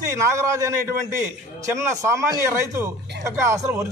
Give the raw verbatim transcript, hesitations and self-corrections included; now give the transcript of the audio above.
నాగరాజు అనేటువంటి చిన్న సామాన్య రైతు యొక్క అసలు.